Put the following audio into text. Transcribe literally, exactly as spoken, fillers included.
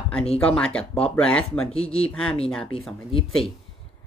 อันนี้ก็มาจาก Bob Rass วันที่ ยี่สิบห้า มีนาปี สองพันยี่สิบสี่